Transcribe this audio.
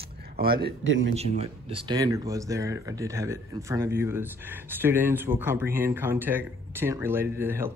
Oh, I didn't mention what the standard was there. I did have it in front of you. It was students will comprehend content related to the health.